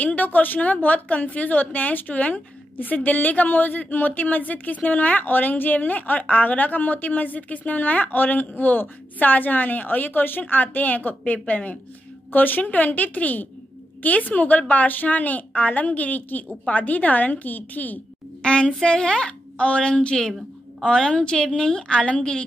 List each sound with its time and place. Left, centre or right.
0.0 s a woman's voice: left
18.4 s a woman's voice: centre